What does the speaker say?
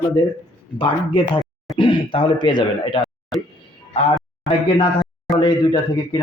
আপনাদের ভাগ্যে থাকে তাহলে পেয়ে যাবেন এটা, আর ভাগ্যে না থাকে তাহলে এই দুইটা থেকে কিনা।